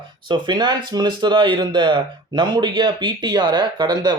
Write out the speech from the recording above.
so finance மினிஸ்டராக இருந்த நம்முடைய பிடிஆரை கடந்த